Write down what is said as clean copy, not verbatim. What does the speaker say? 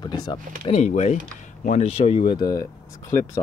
Open this up. Anyway, wanted to show you where the clips